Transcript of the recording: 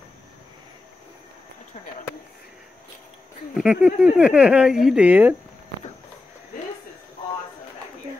I turned it off. You did. This is awesome back here.